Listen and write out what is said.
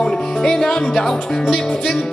In and out, nipped and.